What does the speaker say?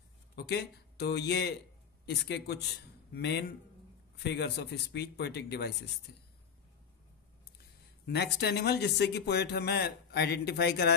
Okay, तो ये इसके कुछ main figures of speech, poetic devices थे। नेक्स्ट एनिमल जिससे कि पोएट हमें आइडेंटिफाई करा।